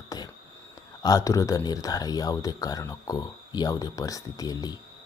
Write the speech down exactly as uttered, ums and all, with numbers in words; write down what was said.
ಆತುರದ ನಿರ್ಧಾರ ಯಾವುದೇ ಕಾರಣಕ್ಕೂ ಯಾವುದೇ ಪರಿಸ್ಥಿತಿಯಲ್ಲಿ.